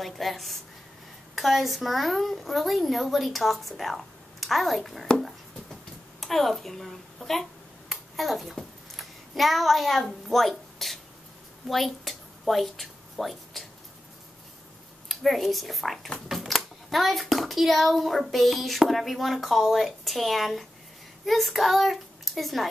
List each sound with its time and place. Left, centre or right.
0.0 s a child's voice: centre
6.2 s speech: centre
7.9 s finger snapping: centre
8.5 s a woman's voice: centre
11.7 s a sound: centre
15.0 s a child's voice: centre